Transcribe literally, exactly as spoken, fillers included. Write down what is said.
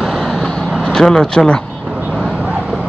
চলো চলো।